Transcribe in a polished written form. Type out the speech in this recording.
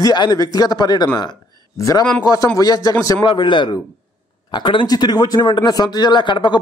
ఇది ఆయన వ్యక్తిగత పర్యటన. విరామం కోసం వైఎస్ జగన్ సిమ్లా వెళ్లారు. అక్కడి నుంచి తిరిగి వచ్చిన వెంటనే సొంత జిల్లా కడపకు.